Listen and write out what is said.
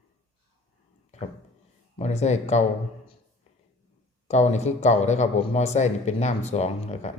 ครับ มอเตอร์ไซค์เก่า เก่านี่คือเก่าเด้อครับผมมอเตอร์ไซค์นี่เป็นน้ำสองแล้วก็